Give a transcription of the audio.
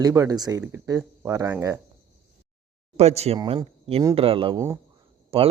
வழிபாடு செய்துக்கிட்டு வராங்க. திருப்பாச்சியம்மன் இன்றளவும் பல